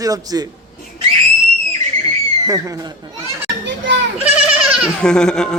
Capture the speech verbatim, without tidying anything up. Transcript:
어지럽지?